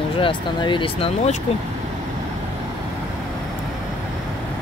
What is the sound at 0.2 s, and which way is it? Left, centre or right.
Speech, left.